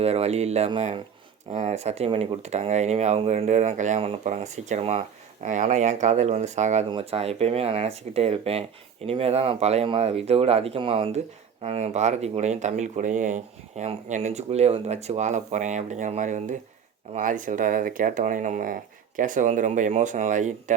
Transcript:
வேறு வழி இல்லாமல் சத்தியம் பண்ணி கொடுத்துட்டாங்க. இனிமேல் அவங்க ரெண்டு பேரும் தான் கல்யாணம் பண்ண போகிறாங்க சீக்கிரமாக. ஆனால் என் காதல் வந்து சாகாது மச்சான், எப்பயுமே நான் நினச்சிக்கிட்டே இருப்பேன். இனிமேல் தான் நான் பழைய மாதிரி இதை விட அதிகமாக வந்து நான் பாரதி கூடயும் தமிழ் கூடயும் என் நெஞ்சுக்குள்ளேயே வந்து வச்சு வாழ போகிறேன் அப்படிங்கிற மாதிரி வந்து நம்ம ஆதி சொல்கிறாரு. அதை கேட்டவொடனே நம்ம கேசவ் வந்து ரொம்ப எமோஷ்னல் ஆகி.